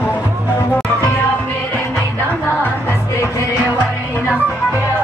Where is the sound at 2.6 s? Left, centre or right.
Left.